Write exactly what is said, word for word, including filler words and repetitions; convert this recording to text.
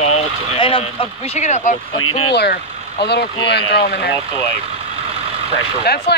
Salt and, And a, a, we should get a, a, a cooler, a little cooler, yeah, and throw them in there. We'll have to like pressure. That's like.